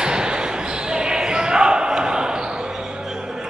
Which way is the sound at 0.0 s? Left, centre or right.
Right.